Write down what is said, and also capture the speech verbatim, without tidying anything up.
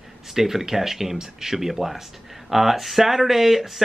Stay for the cash games. Should be a blast. Uh, Saturday,